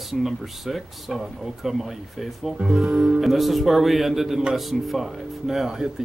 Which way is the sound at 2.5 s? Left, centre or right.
Centre.